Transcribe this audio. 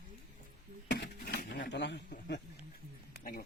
Ito na.